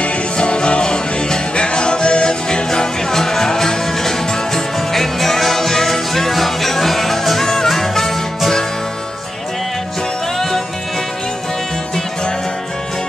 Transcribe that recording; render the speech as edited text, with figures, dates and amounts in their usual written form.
So lonely, now there's a teardrop in my eye. And now there's a teardrop in my eye. Say that you love me and you will be mine.